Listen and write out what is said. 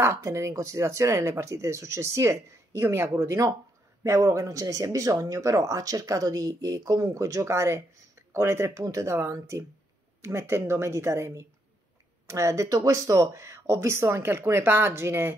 Tenere in considerazione nelle partite successive. Io mi auguro di no, mi auguro che non ce ne sia bisogno, però ha cercato di comunque giocare con le tre punte davanti, mettendo Mehdi Taremi. Detto questo, ho visto anche alcune pagine.